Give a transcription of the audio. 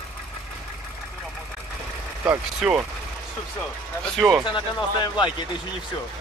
Так, все. Все. Все. На канал, ставим лайки, это еще не все.